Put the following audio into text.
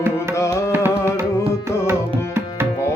দ্বার তব।